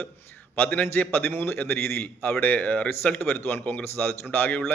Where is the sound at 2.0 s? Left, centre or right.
Left.